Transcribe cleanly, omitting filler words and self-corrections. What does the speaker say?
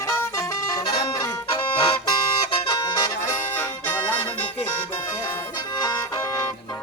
(no speech)